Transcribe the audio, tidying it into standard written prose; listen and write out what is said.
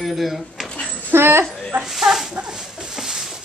Bandana.